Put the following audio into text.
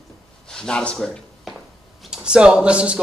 Not a squared. So let's just go.